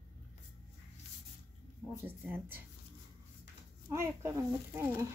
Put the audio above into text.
What is that? Why are you coming with me?